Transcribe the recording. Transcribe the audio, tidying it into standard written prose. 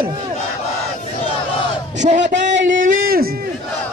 شہدائے levies.